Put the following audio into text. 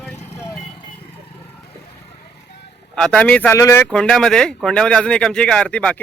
आता मी चाललेलो आहे खोंड्यामध्ये. खोंड्यामध्ये अजून एक आमची एक आरती बाकी.